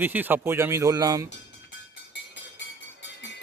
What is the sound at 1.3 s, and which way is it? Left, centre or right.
Music, left.